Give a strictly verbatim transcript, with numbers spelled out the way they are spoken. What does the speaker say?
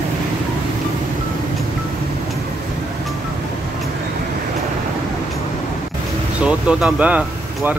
Soto tambah.